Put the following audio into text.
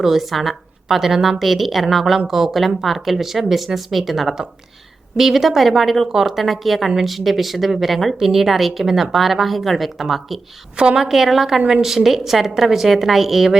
ലൂയിസാണ്. 11-ാം തീയതി എറണാകുളം ഗോകുലം പാർക്കിൽ വെച്ച് ബിസിനസ് മീറ്റ് നടത്തും. വിവിധ പരിപാടികൾ കോർത്തിണക്കിയ കൺവെൻഷന്റെ വിശദവിവരങ്ങൾ പിന്നീട് അറിയിക്കുമെന്ന് ഭാരവാഹികൾ വ്യക്തമാക്കി. ഫോമ കേരള കൺവെൻഷന്റെ ചരിത്ര വിജയത്തിനായി.